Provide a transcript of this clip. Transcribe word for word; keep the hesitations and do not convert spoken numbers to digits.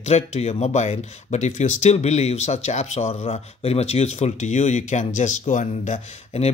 threat to your mobile. But if you still believe such apps are uh, very much useful to you, you can just go and uh, enable.